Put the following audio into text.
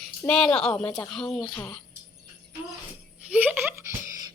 แม่เราออกมาจากห้องนะคะ